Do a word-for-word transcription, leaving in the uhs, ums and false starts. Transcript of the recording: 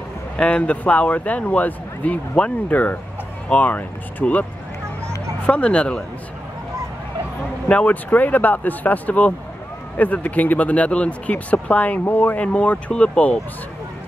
And the flower then was the Wonder Orange Tulip from the Netherlands. Now what's great about this festival is that the Kingdom of the Netherlands keeps supplying more and more tulip bulbs.